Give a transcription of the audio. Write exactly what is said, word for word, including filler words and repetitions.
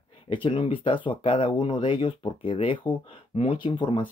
Échenle un vistazo a cada uno de ellos porque dejo mucha información.